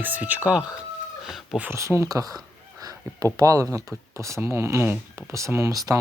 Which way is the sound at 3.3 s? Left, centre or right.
Right.